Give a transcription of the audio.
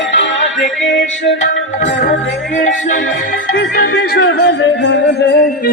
Hare Krishna, Hare Krishna, Krishna Krishna, Hare Hare.